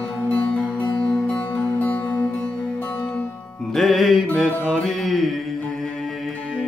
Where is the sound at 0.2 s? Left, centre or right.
Centre.